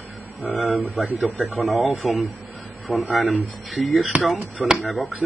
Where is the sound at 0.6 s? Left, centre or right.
Right.